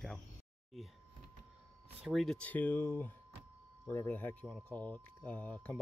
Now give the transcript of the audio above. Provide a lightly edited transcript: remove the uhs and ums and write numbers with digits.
Go. 3 to 2, whatever the heck you want to call it,